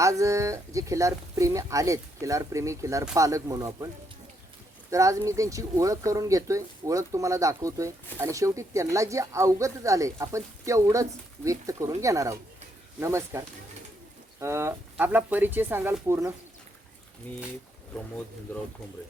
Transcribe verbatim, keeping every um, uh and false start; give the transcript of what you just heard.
आज अ, जे खिलार प्रेमी आलेत, खिलार प्रेमी, खिलार पालक म्हणू आपण, तर आज मी त्यांची ओळख करून घेतोय, ओळख तुम्हाला दाखवतोय आणि शेवटी त्यांना जे अवगत झाले आपण तेवढंच व्यक्त करून घेणार आहोत. नमस्कार. अ, आपला परिचय सांगाल पूर्ण? मी प्रमोद हिंदराव ठोंबरे.